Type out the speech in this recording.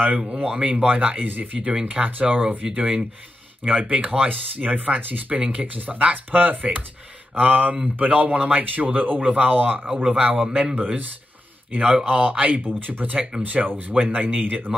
And what I mean by that is if you're doing kata or if you're doing, you know, big high, you know, fancy spinning kicks and stuff, that's perfect. But I want to make sure that all of our members, you know, are able to protect themselves when they need it the most.